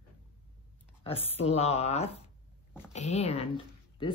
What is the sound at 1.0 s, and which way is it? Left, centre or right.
Speech, centre.